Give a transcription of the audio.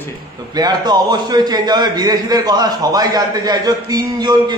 তো প্লেয়ার তো অবশ্যই চেঞ্জ হবে। বিদেশিদের কথা সবাই জানতে চাইছো, তিনজনকে।